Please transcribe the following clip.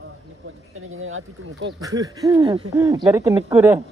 Gari kenikku de.